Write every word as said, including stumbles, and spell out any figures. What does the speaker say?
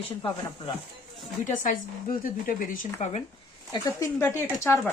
পাবেন আপনারা। দুইটা সাইজ বলতে দুইটা ভেরিয়েশন পাবেন, একটা তিন বাটি, একটা চার বাটি।